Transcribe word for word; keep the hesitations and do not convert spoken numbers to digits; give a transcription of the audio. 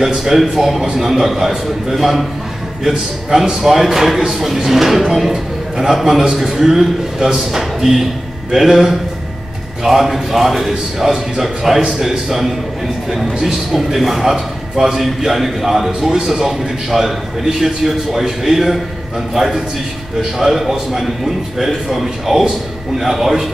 Als Wellenform auseinandergreift. Und wenn man jetzt ganz weit weg ist von diesem Mittelpunkt, dann hat man das Gefühl, dass die Welle gerade gerade ist. Ja, also dieser Kreis, der ist dann in dem Gesichtspunkt, den man hat, quasi wie eine Gerade. So ist das auch mit dem Schall. Wenn ich jetzt hier zu euch rede, dann breitet sich der Schall aus meinem Mund wellenförmig aus und erreicht